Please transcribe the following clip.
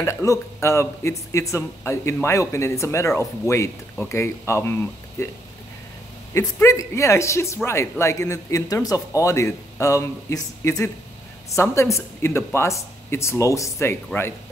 And look, in my opinion, it's a matter of weight. Okay, it's pretty. Yeah, she's right. Like in terms of audit, is it sometimes in the past it's low stake, right?